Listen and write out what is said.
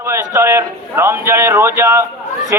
স্তরের রমজানের রোজা।